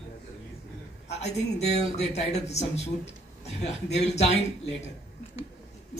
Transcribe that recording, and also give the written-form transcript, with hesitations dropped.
I think they tied up some shoot. They will join later.